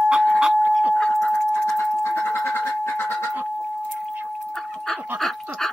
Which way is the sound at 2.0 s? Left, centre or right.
Left.